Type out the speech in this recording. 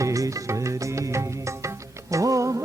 ഓം.